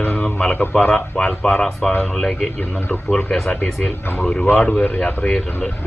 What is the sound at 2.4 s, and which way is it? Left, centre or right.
Speech, left.